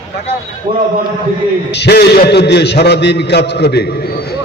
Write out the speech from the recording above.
পোড়াবাড়ি থেকে সেই অটো দিয়ে সারাদিন কাজ করে।